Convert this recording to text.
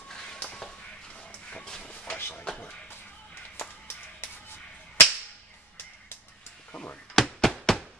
Come on, flashlight, work. Come on.